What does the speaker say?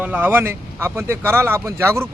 आव्हान आहे, आपण ते कराल, आपण जागरूक.